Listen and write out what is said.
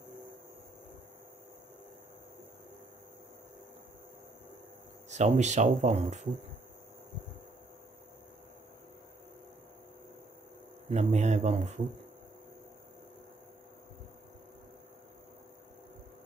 66 vòng một phút. 52 vòng một phút.